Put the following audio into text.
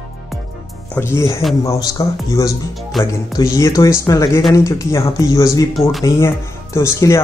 और ये है माउस का USB plugin. तो ये तो इसमें लगेगा नहीं क्योंकि यहाँ पे USB port नहीं है, तो उसके लिए।